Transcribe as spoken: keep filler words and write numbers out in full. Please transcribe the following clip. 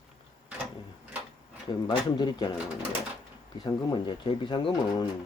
예, 제가 말씀드렸잖아요. 이제 비상금은 이제 제 비상금은.